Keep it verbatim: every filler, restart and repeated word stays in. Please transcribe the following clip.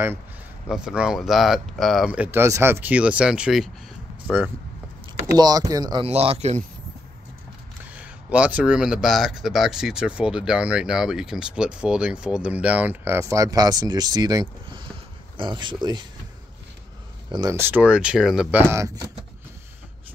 Nothing wrong with that. Um, it does have keyless entry for locking, unlocking. Lots of room in the back. The back seats are folded down right now, but you can split folding, fold them down. Uh, five passenger seating, actually. And then storage here in the back.